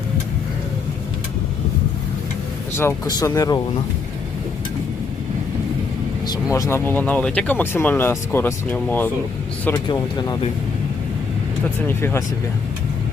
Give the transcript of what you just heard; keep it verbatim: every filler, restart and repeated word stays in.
Жалко, що не ровно. Щоб можна було навалити. Яка максимальна скорость в ньому? сорок. сорок кілометрів на годину. Та це ніфіга собі.